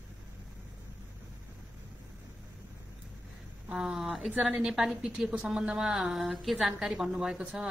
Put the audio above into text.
एकजनाले नेपाली पिटिएको सम्बन्धमा के जानकारी भन्नुभएको छ।